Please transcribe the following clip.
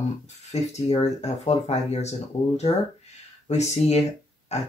50 years, 45 years and older. We see a